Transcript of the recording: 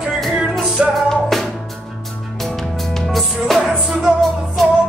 Cair no chão, no silêncio não me vou.